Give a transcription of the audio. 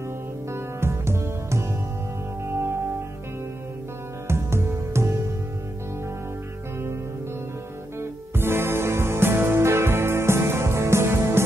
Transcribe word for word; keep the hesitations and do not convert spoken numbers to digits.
(no speech)